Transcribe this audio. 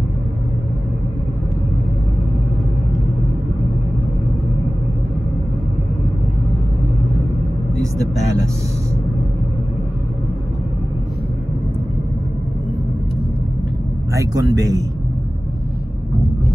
This is the palace. Icon Bay.